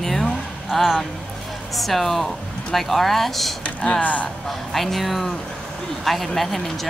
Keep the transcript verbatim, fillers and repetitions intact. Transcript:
Knew. Um, so, like Arash, uh, I knew I had met him in Germany.